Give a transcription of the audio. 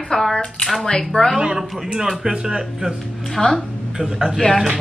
Car. I'm like, bro. You know the piss at? Cause, huh? Cause I just, yeah.